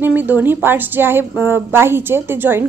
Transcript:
मी दोन्ही पार्ट्स जे आहे बाहीचे ते जॉईन.